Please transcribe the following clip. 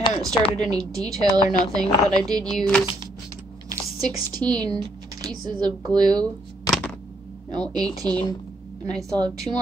I haven't started any detail or nothing, but I did use 16 pieces of glue. No, 18. And I still have two more.